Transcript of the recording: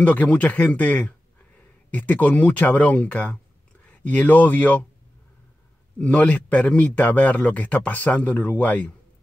Que mucha gente esté con mucha bronca y el odio no les permita ver lo que está pasando en Uruguay.